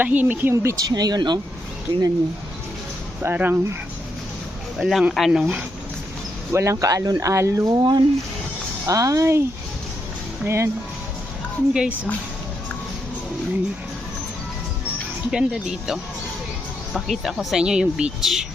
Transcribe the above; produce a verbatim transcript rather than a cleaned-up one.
Tahimik yung beach ngayon, oh. Tingnan nyo. Parang walang ano, walang kaalon-alon. Ay. Ayan. Ayan guys, oh. Ayan. Ganda dito. Pakita ko sa inyo yung beach.